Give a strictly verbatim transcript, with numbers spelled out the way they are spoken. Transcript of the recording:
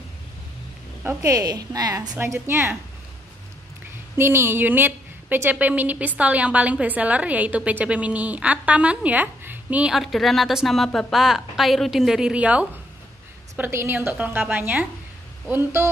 Oke, nah selanjutnya ini nih unit P C P mini pistol yang paling bestseller, yaitu P C P mini Ataman ya. Ini orderan atas nama Bapak Khairudin dari Riau. Seperti ini untuk kelengkapannya. Untuk